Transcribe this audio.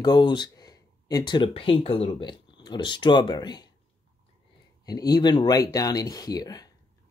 Goes into the pink a little bit, or the strawberry. And even right down in here.